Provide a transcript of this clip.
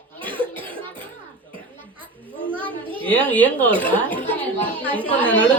ఏం కావాలా? నేను.